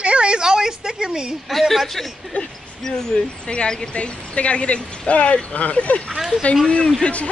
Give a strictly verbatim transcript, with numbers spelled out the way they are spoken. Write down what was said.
Earrings always sticking me right in my cheek. Excuse me. They gotta get they. They gotta get it. All right. Uh-huh. They mm, picture.